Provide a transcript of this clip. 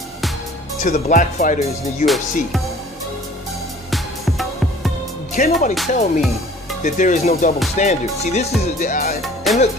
to the black fighters in the UFC. Can't nobody tell me that there is no double standard. See, this is, and look,